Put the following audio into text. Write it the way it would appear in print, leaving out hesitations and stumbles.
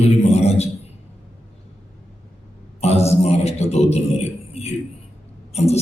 शिवाजी महाराज आज महाराष्ट्रात अवतरणार आहेत. म्हणजे आमचं.